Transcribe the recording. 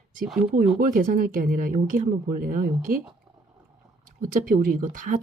지금 요걸 계산할 게 아니라 여기 한번 볼래요? 여기 어차피 우리 이거 다.